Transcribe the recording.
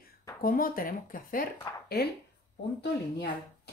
Cómo tenemos que hacer el punto lineal.